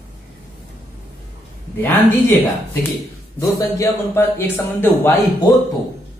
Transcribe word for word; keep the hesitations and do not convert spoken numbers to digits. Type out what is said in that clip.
ध्यान दीजिएगा, देखिए दो संख्या अनुपात एक संबंध y हो तो।